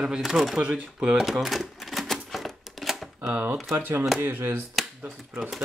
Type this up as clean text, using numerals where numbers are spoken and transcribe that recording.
Teraz będzie trzeba otworzyć pudełeczko. A otwarcie mam nadzieję, że jest dosyć proste.